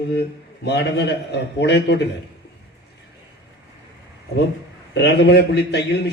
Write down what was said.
മാടനട പോളയത്തോട്ടിലായിരുന്നു. അപ്പം യഥാർത്ഥം പറഞ്ഞാൽ പുള്ളി തയ്യൽ.